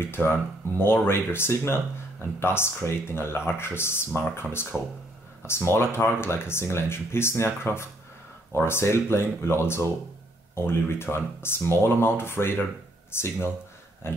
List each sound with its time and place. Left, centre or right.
0.0 s speech: left